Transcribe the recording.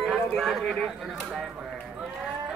Ready.